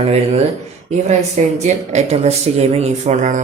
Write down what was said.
വരുന്നത്. ഈ പ്രൈസ് റേഞ്ചിൽ ഏറ്റവും ബെസ്റ്റ് ഗെയിമിംഗ് ഈ ഫോണിലാണ്.